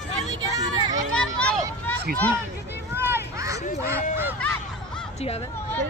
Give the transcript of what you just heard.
Excuse me? Do you have it?